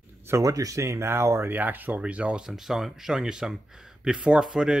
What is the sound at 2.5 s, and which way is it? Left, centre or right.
Speech, centre.